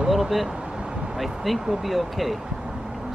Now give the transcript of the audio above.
A little bit. I think we'll be okay.